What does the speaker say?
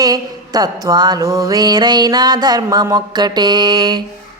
తత్వాలు వేరైనా ధర్మమొక్కటే.